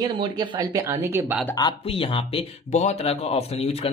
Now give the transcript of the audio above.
Mode के file पे आने के बाद आपको यहाँ पे बहुत तरह का ऑप्शन यूज करना।